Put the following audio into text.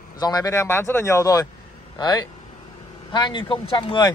Dòng này bên em bán rất là nhiều rồi. Đấy, 2010.